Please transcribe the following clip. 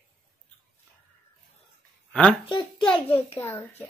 ଆଁ? ଟିକେ ଦେଖାଯାଉଛି।